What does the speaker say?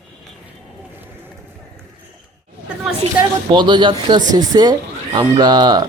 পদযাত্রা শেষে আমরা।